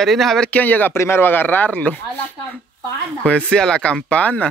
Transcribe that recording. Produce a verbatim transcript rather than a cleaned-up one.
A ver quién llega primero a agarrarlo. A la campana. Pues sí, a la campana.